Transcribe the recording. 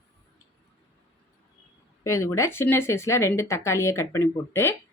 இப்போ இது கூட சின்ன சைஸில் 2 தக்காளியை கட் பண்ணி போட்டு.